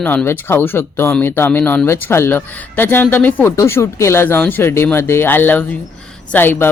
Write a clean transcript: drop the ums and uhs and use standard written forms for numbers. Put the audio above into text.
Non veg खाऊ शकतो आम्ही, तर आम्ही नॉनव्हेज खाल्लं. त्याच्यानंतर मी फोटोशूट केला जाऊन शिर्डीमध्ये. I love you Saibaba.